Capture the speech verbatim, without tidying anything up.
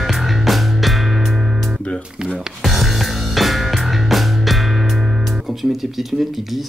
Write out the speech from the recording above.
Blur. Blur. Quand tu mets tes petites lunettes qui glissent.